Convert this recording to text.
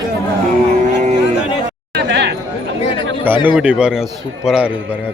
கண்ணுக்குட்டி பாருங்க, சூப்பராக இருக்குது பாருங்க.